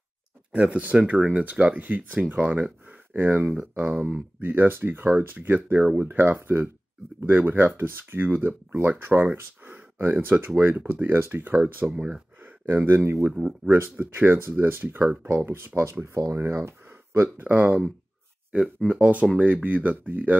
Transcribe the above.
at the center, and it's got a heat sink on it. And the SD cards to get there would have to skew the electronics in such a way to put the SD card somewhere. And then you would risk the chance of the SD card possibly falling out. But it also may be that the